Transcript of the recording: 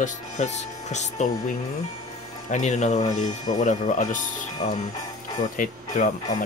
Crystal Wing. I need another one of these, but whatever. I'll just rotate throughout all my